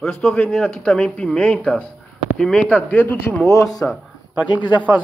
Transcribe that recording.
Eu estou vendendo aqui também pimentas, pimenta dedo de moça, para quem quiser fazer.